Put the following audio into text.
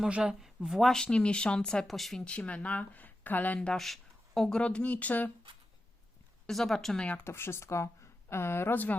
Może właśnie miesiące poświęcimy na kalendarz ogrodniczy. Zobaczymy, jak to wszystko rozwiąże.